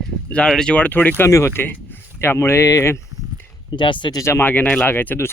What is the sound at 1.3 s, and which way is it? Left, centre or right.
Speech, left.